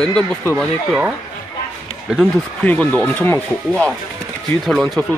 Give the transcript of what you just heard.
랜덤 부스터도 많이 있고요. 레전드 스프리건도 엄청 많고, 우와, 디지털 런처.